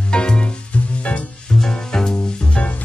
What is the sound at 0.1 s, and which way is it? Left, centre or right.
Music, left.